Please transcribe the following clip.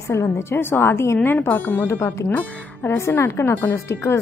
வந்துச்சு. ஸோ அது என்னென்னு பார்க்கும்போது பார்த்திங்கன்னா ரெசின் ஆர்ட்க்கு நான் கொஞ்சம் ஸ்டிக்கர்ஸ்.